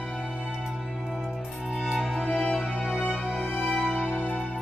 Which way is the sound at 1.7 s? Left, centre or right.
Centre.